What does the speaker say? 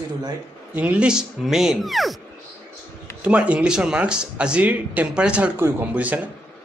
English main. তোমাৰ ইংলিছৰ marks আজিৰ টেম্পাৰেচাৰতকৈও কম, বুজিছানে?